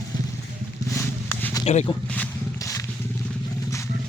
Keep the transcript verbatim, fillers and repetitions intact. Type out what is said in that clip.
Aray ko.